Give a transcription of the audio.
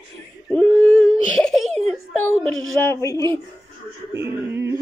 Стол ржавый.